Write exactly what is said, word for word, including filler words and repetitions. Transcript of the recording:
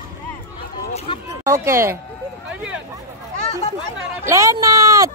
Oke. Lena.